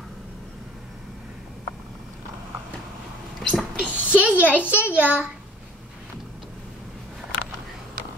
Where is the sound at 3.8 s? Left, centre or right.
Right.